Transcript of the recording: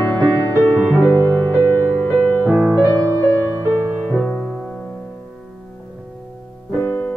(no speech)